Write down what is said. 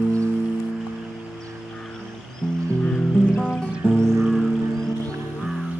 (no speech)